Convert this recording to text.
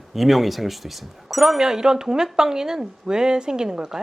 이명이 생길 수도 있습니다. 그러면 이런 동맥박리는 왜 생기는 걸까요?